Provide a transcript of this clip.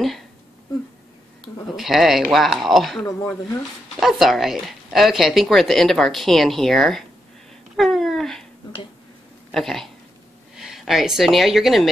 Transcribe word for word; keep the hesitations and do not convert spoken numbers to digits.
Okay, wow. A little more than half. That's all right. Okay, I think we're at the end of our can here. Okay. Okay. All right, so now you're gonna